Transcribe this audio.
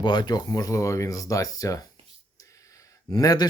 Багатьох, можливо, він здасться не.